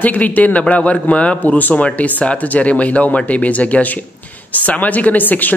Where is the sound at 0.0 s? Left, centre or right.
Left.